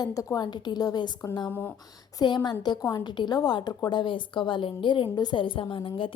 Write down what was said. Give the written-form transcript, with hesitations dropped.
ఎంత క్వాంటిటీలో వేసుకున్నామో సేమ్ అంతే క్వాంటిటీలో వాటర్ కూడా వేసుకోవాలండి. రెండు సరి సమానంగా.